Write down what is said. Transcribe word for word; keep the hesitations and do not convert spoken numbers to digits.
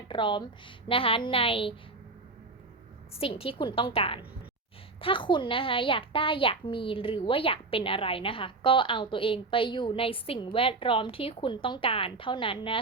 ล้อมนะคะใน สิ่งที่คุณต้องการ ถ้าคุณนะคะอยากได้อยากมีหรือว่าอยากเป็นอะไรนะคะ ก็เอาตัวเองไปอยู่ในสิ่งแวดล้อมที่คุณต้องการเท่านั้นนะ